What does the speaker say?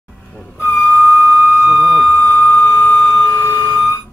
すごい。